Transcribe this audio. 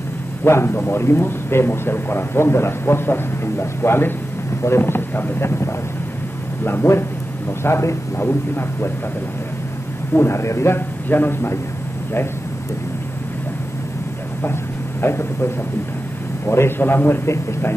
Cuando morimos, vemos el corazón de las cosas en las cuales podemos establecernos para siempre. La muerte nos abre la última puerta de la realidad. Una realidad ya no es maya, ya es definitiva. Ya no pasa. A esto te puedes apuntar. Por eso la muerte está en